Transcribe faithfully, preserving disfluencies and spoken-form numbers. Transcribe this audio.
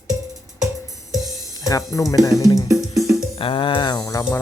นะครับนุ่มไปหน่อยนิดนึง อ้าวเรามา